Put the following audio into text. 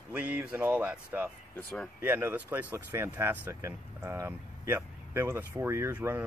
Leaves and all that stuff. Yes, sir. Yeah, no, this place looks fantastic. And yeah, been with us 4 years, running.